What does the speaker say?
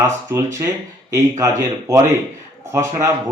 কাজ চলছে। এই কাজের পরে খসড়া।